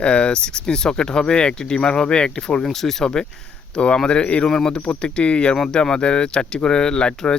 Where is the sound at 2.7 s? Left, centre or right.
Centre.